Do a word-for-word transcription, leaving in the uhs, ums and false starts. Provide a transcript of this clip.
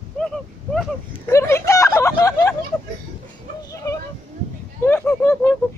Gordito.